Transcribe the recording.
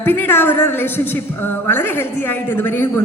പിന്നീട് ആ ഒരു റിലേഷൻഷിപ്പ് വളരെ ഹെൽത്തി ആയിട്ട് ഇതുവരെയും.